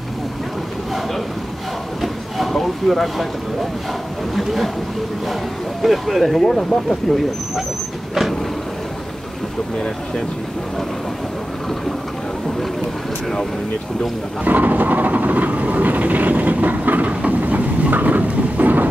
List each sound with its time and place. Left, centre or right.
2.0 s a sound: centre
4.4 s speech: centre
5.8 s speech: centre
14.4 s train: right